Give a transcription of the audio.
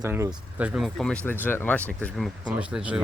Ten luz. Ktoś by mógł pomyśleć, że... Właśnie, ktoś by mógł pomyśleć, że